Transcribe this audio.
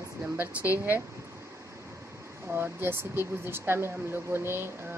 Number 6 है। और जैसे कि गुज़िश्ता में हम लोगों ने